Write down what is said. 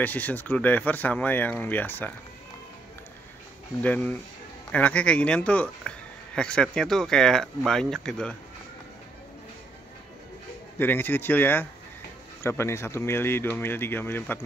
Precision screwdriver sama yang biasa. Dan enaknya kayak ginian tuh headsetnya tuh kayak banyak gitu lah. Dari yang kecil-kecil ya, berapa nih, 1 mili, 2 mili, 3 mili, 4